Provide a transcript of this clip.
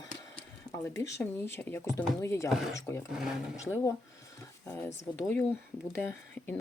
Але більше в ній якось домінує яблучко, як на мене. Можливо, з водою буде.